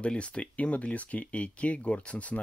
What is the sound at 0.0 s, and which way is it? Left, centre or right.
Speech, left.